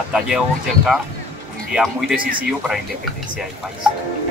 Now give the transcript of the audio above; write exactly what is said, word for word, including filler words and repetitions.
Batalla de Boyacá, un día muy decisivo para la independencia del país.